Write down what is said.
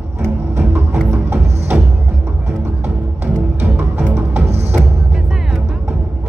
कैसा है आपका?